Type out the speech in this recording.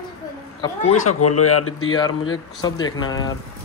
अब कोई सा खोल लो यार रिद्धि यार, मुझे सब देखना है यार।